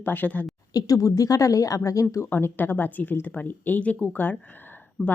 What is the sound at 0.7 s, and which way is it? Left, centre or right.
A woman's voice, left.